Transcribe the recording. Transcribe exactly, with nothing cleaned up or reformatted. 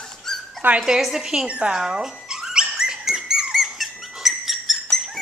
All right, there's the pink bow.